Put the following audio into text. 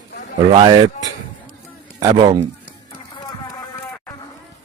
রায়েট এবং।